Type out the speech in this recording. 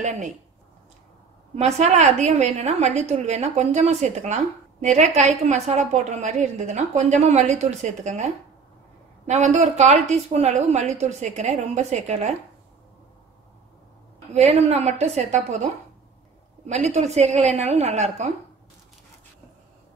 நல்லெண்ணெய். மசாலா அதிகம் வேணும்னா மல்லித்தூள் வேணால் கொஞ்சமாக சேர்த்துக்கலாம். நிறைய காய்க்கு மசாலா போடுற மாதிரி இருந்ததுன்னா கொஞ்சமாக மல்லித்தூள் சேர்த்துக்கோங்க. நான் வந்து ஒரு 1/4 டீஸ்பூன் அளவு மல்லித்தூள் சேர்க்குறேன், ரொம்ப சேர்க்கலை. வேணும்னா மட்டும் சேர்த்தா போதும். மல்லித்தூள் சேர்க்கலைனாலும் நல்லாயிருக்கும்.